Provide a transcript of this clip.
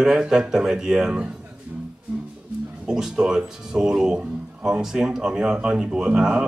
Tettem egy ilyen boostolt szóló hangszínt, ami annyiból áll,